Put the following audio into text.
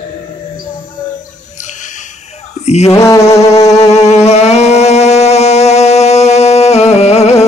Yo.